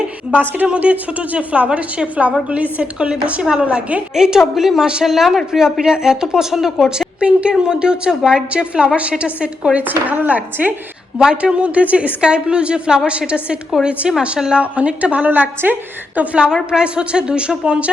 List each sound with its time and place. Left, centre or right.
0.3 s a woman's voice: right
4.1 s a woman's voice: centre
7.2 s a woman's voice: right
9.7 s speech: right
11.2 s a woman's voice: centre
11.6 s a woman's voice: right
16.7 s a woman's voice: centre